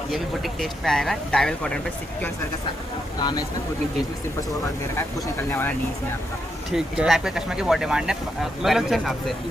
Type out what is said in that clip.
ये भी boutique test पे आएगा, डायवल कॉटन पे सिक्योर सर का काम है इसमें। बुटीक टेस्ट में simple sober work दे रखा है, कुछ निकलने वाला नहीं है इसमें आपका। ठीक है। इस टाइप के कस्टमर की बहुत डिमांड है, गर्मी के हिसाब से।